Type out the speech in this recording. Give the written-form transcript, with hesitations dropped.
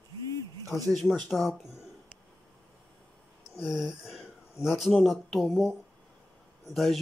完成しました。夏の納豆も大丈夫。